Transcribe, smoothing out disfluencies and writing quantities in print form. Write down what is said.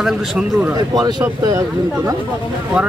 সুন্দর হয়। পরের সপ্তাহে আসবেন তো না? পরের।